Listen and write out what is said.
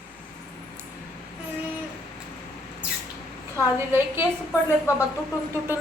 खाली लय केस पडलेत बाबा, तुटून तुटून.